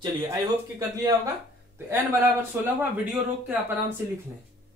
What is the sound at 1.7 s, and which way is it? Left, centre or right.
Speech, centre.